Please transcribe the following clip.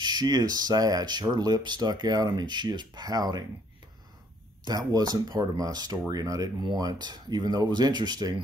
She is sad. Her lips stuck out. I mean, she is pouting. That wasn't part of my story, and I didn't want, even though it was interesting,